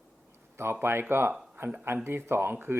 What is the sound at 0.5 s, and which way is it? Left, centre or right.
Speech, right.